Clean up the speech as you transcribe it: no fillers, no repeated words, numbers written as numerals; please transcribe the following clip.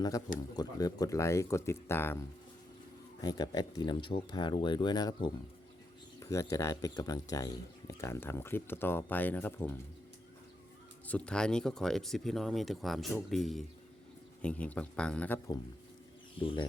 นะครับผมกด love กดไลค์กดติดตาม ให้กับแอดตีนำโชคพารวยด้วยนะครับผม เพื่อจะได้เป็นกำลังใจในการทำคลิปต่อๆไปนะครับผม สุดท้ายนี้ก็ขอ FC พี่น้องมีแต่ความโชคดี เฮงๆ ปังๆ นะครับผม ดูแล